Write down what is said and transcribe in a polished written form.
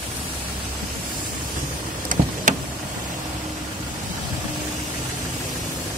(no speech)